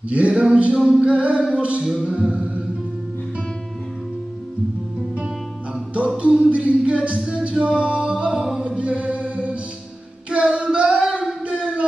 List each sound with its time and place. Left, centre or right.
0.1 s a sound: right
0.7 s a capella: centre
1.0 s a sound: right
2.1 s music: right
6.1 s music: right
7.6 s singing: right
8.6 s chant: right
10.3 s a sound: right
11.4 s music: right